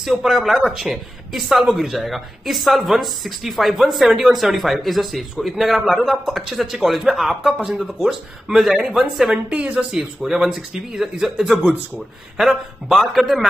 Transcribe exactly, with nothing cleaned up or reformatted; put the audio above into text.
से ऊपर अगर आप लाए तो अच्छे हैं। इस साल वो गिर जाएगा। इस साल एक सौ पैंसठ, एक सौ सत्तर, एक सौ पचहत्तर is a safe score. इतने अगर आप ला रहे हो तो आपको अच्छे से अच्छे कॉलेज में आपका पसंदीदा कोर्स मिल जाएगा। यानी एक सौ सत्तर is a safe score या एक सौ साठ भी is a good score, है ना। बात करते हैं।